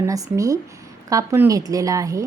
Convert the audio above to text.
फणस मी कापून घेतलेला आहे.